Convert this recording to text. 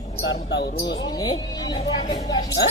Carnotaurus ini. Hah?